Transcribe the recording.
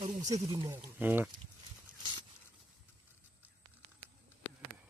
আর উঠছে দুদিন না এখন। না।